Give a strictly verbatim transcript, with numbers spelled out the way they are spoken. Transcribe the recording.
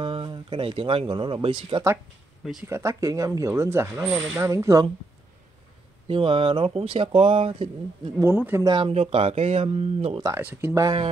Cái này tiếng Anh của nó là Basic Attack. Basic Attack thì anh em hiểu đơn giản nó là dam đánh thường, nhưng mà nó cũng sẽ có bonus thêm dam cho cả cái um, nội tại skill ba.